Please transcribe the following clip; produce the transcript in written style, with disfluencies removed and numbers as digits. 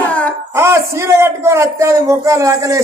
ఆ చీర కట్టుకొని అత్యాది మొక్కలు ఆకలే.